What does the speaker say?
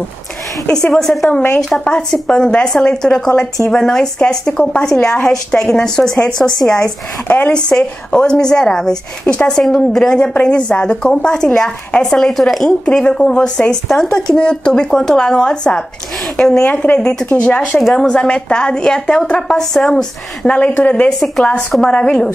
E se você também está participando dessa leitura coletiva, não esquece de compartilhar a hashtag nas suas redes sociais, LC Os Miseráveis. Está sendo um grande aprendizado compartilhar essa leitura incrível com vocês, tanto aqui no YouTube quanto lá no WhatsApp. Eu nem acredito que já chegamos à metade e até ultrapassamos na leitura desse clássico maravilhoso.